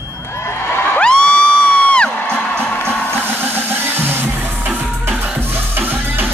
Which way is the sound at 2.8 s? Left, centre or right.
Right.